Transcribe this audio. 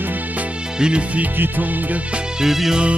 Une fille qui tangue et vient.